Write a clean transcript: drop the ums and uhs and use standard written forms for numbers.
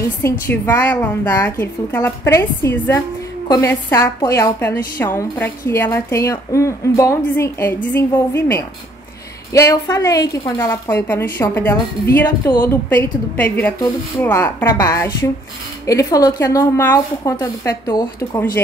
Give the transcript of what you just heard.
Incentivar ela a andar, que ele falou que ela precisa começar a apoiar o pé no chão para que ela tenha um bom desenvolvimento. E aí eu falei que quando ela apoia o pé no chão, o pé dela vira todo, o peito do pé vira todo para baixo. Ele falou que é normal por conta do pé torto.